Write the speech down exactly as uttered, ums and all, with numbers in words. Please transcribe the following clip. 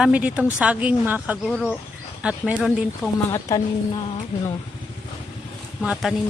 Kami ditong saging, mga kaguro, at mayroon din pong mga tanim na ano, mga tanim.